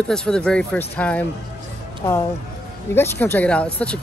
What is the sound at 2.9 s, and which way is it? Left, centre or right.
Speech, centre.